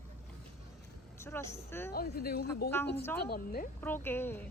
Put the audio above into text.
추러스. 아니 근데 여기 먹을 거 진짜 많네? 그러게.